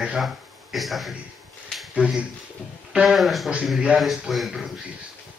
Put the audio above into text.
Está feliz. Es decir, todas las posibilidades pueden producirse.